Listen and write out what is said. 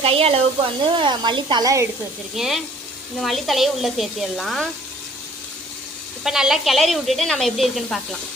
கை அளவுக்கு வந்து மல்லித்தழை எடுத்து வச்சுருக்கேன். இந்த மல்லித்தழையை உள்ளே சேர்த்திடலாம். இப்போ நல்லா கிளறி விட்டுட்டு நம்ம எப்படி இருக்குன்னு பார்க்கலாம்.